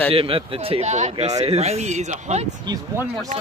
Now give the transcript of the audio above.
Jim at the table, guys. Riley is a hunt. He's one more.